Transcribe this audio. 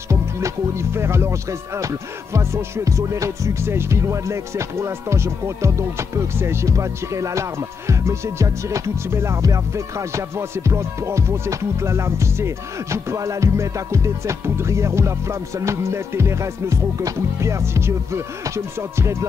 Comme tous les conifères, alors je reste humble. Façon, je suis exonéré de succès, je vis loin de l'excès. Pour l'instant, je me contente donc du peu que c'est. J'ai pas tiré l'alarme, mais j'ai déjà tiré toutes mes larmes. Et avec rage, j'avance et plante pour enfoncer toute la lame. Tu sais, joue pas l'allumette à côté de cette poudrière où la flamme s'allume net et les restes ne seront que bout de pierre. Si Dieu veut, je me sortirai de là.